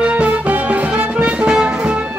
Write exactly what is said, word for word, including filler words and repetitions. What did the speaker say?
(no speech)